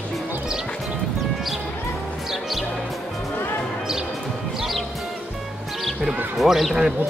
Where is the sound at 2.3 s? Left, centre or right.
Centre.